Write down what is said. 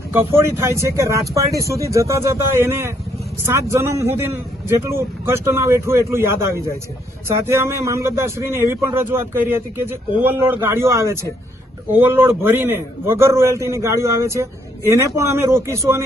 કફોડી થાય છે કે રાજપારડી સુધી જતા જતા એને 7 જન્મ સુધી જેટલું કષ્ટ ના વેઠવું એટલું યાદ આવી જાય છે. સાથે અમે મામલતદારશ્રીને એવી પણ રજૂઆત કરી હતી કે જે ઓવરલોડ ગાડીઓ આવે છે, ઓવરલોડ ભરીને વગર રોયલ્ટીની ગાડીઓ આવે છે, એને પણ અમે રોકીશું અને